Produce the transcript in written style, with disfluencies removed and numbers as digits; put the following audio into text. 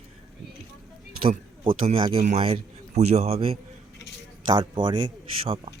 তো প্রথমে আগে মায়ের পুজো হবে, তারপরে সব।